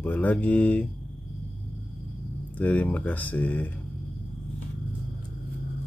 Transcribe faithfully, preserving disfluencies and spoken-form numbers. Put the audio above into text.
Lagi. Terima kasih.